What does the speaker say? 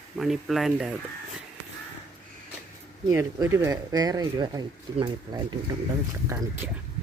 Money plant അത്. ഇനി വേറെ ഒരു variety money plant കൂടെ ഉണ്ട്, അത് കാണിക്കാം.